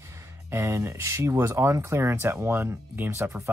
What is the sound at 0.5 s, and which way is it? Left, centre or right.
Speech, right.